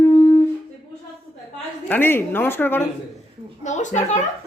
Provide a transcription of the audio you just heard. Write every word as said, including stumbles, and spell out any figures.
রানী, নমস্কার করো। নমস্কার করো।